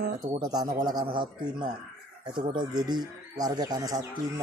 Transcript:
එතකොට තනකොළ කන සත්තු ඉන්නවා. එතකොට ගෙඩි වර්ග කන සත්තු ඉන්නවා.